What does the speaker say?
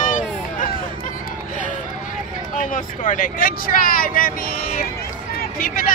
Almost scored it. Good try, Remy. Keep it up.